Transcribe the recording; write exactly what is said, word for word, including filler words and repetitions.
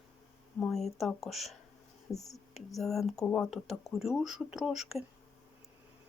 Має також зеленкувату таку рюшу трошки.